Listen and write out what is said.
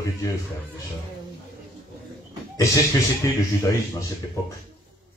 De Dieu, frères et sœurs. Et c'est ce que c'était le judaïsme à cette époque.